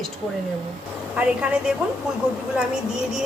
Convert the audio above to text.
Paste করে নেব। আর এখানে দেখুন ফুলকপিগুলো আমি দিয়ে।